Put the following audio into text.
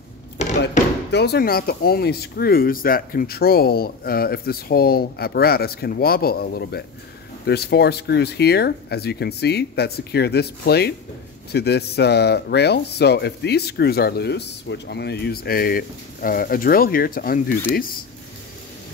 But those are not the only screws that control if this whole apparatus can wobble a little bit. There's four screws here, as you can see, that secure this plate to this rail. So if these screws are loose, which I'm going to use a drill here to undo these.